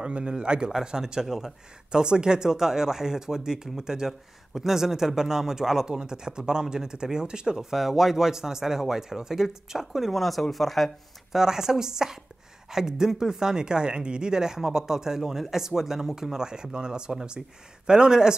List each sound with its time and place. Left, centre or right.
0.0 s speech: right
7.5 s speech: centre
11.3 s speech: centre